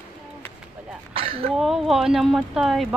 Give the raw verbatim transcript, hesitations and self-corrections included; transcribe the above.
Wala. Wow, wow, namatay.